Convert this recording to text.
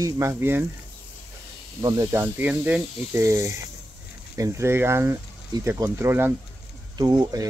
Más bien donde te atienden y te entregan y te controlan tu